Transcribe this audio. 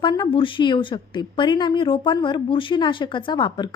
रोपांना बुरशी येऊ शकते. परिणामी रोपांवर बुरशीनाशकाचा वापर.